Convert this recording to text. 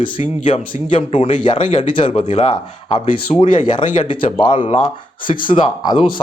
சிங்கம் சிங்கம் டூன்னு இறங்கி அடித்தார் பார்த்தீங்களா? அப்படி சூர்யா இறங்கி அடித்த பால்லாம் சிக்ஸு தான். அதுவும்.